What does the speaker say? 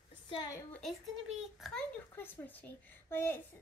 So it's going to be kind of Christmassy, but it's